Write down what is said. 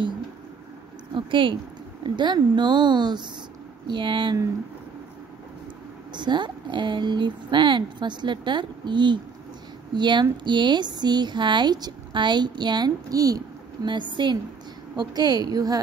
Okay, the nose, N. It's a elephant. First letter E. M A C H I N E, machine. Okay,